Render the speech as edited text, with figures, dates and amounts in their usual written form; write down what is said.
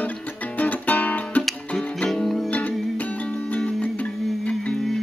Rippling.